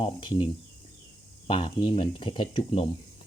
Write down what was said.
อบทีหนึ่ง ปากนี่เหมือนคล้ายๆจุกนม